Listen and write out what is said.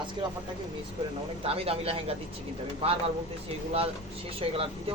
আজকের অফারটাকে মিস করেন না, অনেক দামি দামি লেহেঙ্গা দিচ্ছি কিন্তু আমি বারবার বলতেছি এগুলা শেষ হয়ে গেল আর দিতে।